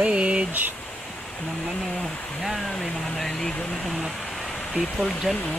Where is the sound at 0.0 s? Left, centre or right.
Right.